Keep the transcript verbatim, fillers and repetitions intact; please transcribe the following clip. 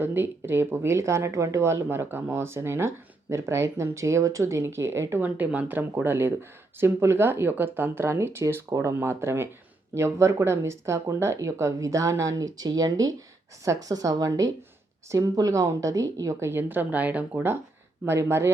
ఉంది. రేపు వీలు కానటువంటి వాళ్ళు మరొక అమావాస్యనైనా మీరు ప్రయత్నం చేయవచ్చు. దీనికి ఎటువంటి మంత్రం కూడా లేదు. సింపుల్గా ఈ యొక్క తంత్రాన్ని చేసుకోవడం మాత్రమే. ఎవ్వరు కూడా మిస్ కాకుండా ఈ యొక్క విధానాన్ని చెయ్యండి, సక్సెస్ అవ్వండి. సింపుల్గా ఉంటుంది ఈ యొక్క యంత్రం రాయడం కూడా. మరి మరి.